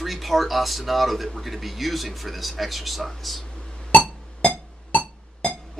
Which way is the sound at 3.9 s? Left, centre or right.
Left.